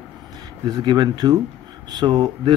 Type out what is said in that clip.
This is given 2. So